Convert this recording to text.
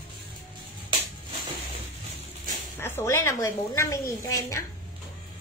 Mã số lên là 14 50.000 cho em nhá.